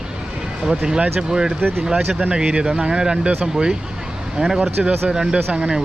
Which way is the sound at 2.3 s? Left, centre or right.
Right.